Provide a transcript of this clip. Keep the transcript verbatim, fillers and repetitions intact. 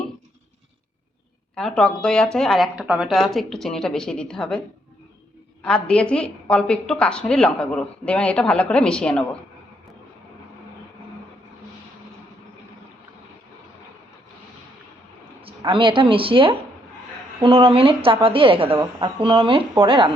কারণ টক দই আছে আর একটা টমেটো আছে, একটু চিনিটা বেশি দিতে হবে। আর দিয়েছি অল্প একটু কাশ্মীরি লঙ্কা গুঁড়ো। দেবেন এটা ভালো করে মিশিয়ে নেব। আমি এটা মিশিয়ে পনেরো মিনিট চাপা দিয়ে রেখে দেবো, আর পনেরো মিনিট পরে রান্না।